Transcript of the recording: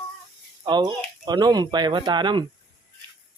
เอานมไปพ่อตานำ